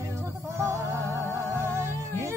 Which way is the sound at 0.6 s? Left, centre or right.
Right.